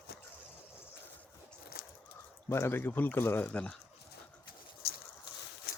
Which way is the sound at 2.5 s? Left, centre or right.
Left.